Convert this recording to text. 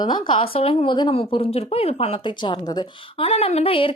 தான் காசோலைங்கும் போது நம்ம புரிஞ்சிருப்போம் இது பணத்தை சார்ந்தது. ஆனால் நம்ம இந்த.